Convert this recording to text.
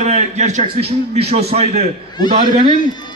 Gerçekleşmiş olsaydı bu darbenin.